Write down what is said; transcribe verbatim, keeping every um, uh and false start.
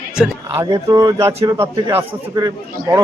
আগে তো যা ছিল তার থেকে আস্তে আস্তে করে বড়।